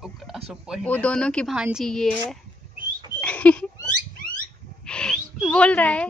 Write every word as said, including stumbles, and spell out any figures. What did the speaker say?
वो दोनों की भांजी ये है। बोल रहा है।